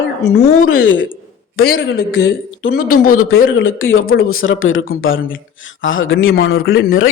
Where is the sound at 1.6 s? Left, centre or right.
Left.